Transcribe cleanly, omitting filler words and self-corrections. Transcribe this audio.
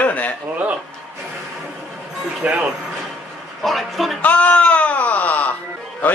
Doing that? I don't know. Push down. All right, stop it. Ah! Oh,